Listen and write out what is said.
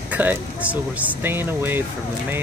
Cut, so we're staying away from the mayo.